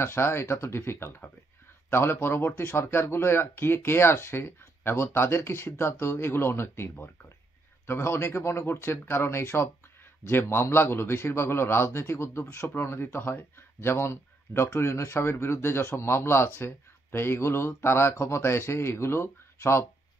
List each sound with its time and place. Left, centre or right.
0.0 s speech: left